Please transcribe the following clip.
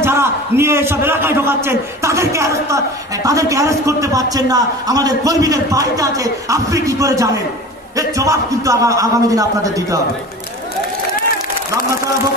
যারা নিয়ে এসব এলাকায় ঢোকাচ্ছেন তাদেরকে অ্যারেস্ট করতে পারছেন না। আমাদের কর্মীদের বাড়িতে আছে, আপনি কি করে জানেন? এর জবাব কিন্তু আগামী দিনে আপনাদের দিতে হবে। লম্বা চড়া।